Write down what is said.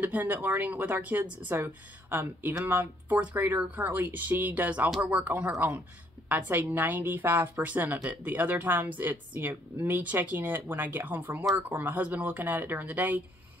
Independent learning with our kids. So even my fourth grader currently, she does all her work on her own. I'd say 95% of it. The other times it's, you know, me checking it when I get home from work or my husband looking at it during the day.